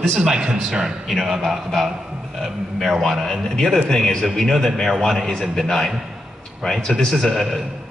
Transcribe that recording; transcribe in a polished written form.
This is my concern about marijuana. And the other thing is that we know that marijuana isn't benign, right? So this is a